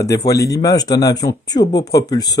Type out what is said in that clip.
A dévoilé l'image d'un avion turbopropulseur.